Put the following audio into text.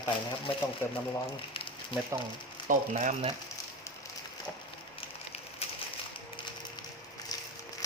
ไปนะครับ ไม่ต้องเติมน้ำร้อน ไม่ต้องต้มน้ำนะ